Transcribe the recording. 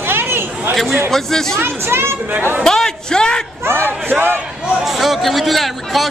Can we, what's this? Mic check! Mic check! So can we do that? Call.